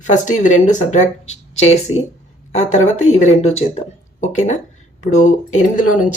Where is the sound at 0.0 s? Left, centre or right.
Left.